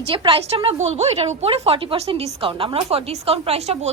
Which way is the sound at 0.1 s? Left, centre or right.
Centre.